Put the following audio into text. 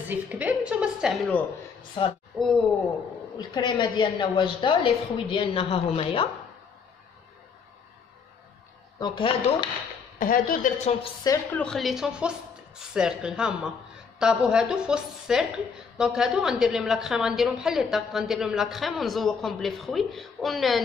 الزيف كبير، نتوما استعملوا صغار. والكريمه ديالنا واجدة، les fruits ديالنا ها همايا. Donc هادو درتهم في ال cercle وخليتهم في وسط ال cercle، ها هما طابو هادو في وسط ال cercle. Donc هادو غندير لهم la crème، غنديرهم بحال les tartes، غندير لهم la crème ونزوقهم ب les fruits.